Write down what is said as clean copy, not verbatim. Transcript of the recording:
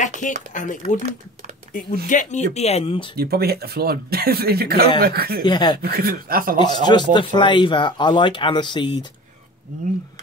It and it wouldn't. It would get me at the end. You'd probably hit the floor in a coma. Yeah. Because that's a lot. It's just the flavour. I like aniseed.